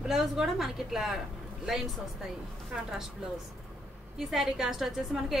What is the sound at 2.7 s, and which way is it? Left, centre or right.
Speech, centre.